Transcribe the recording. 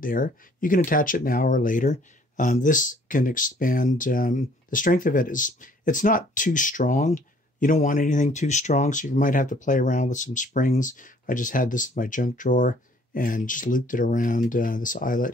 there. You can attach it now or later. This can expand. The strength of it is, it's not too strong. You don't want anything too strong, so you might have to play around with some springs. I just had this in my junk drawer and just looped it around this eyelet.